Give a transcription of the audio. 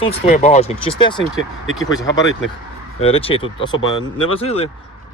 Присутствує, багажник чистесенький, якихось габаритних речей тут особо не возили.